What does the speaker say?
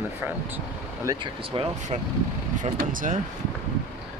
In the front, electric as well, front ones are.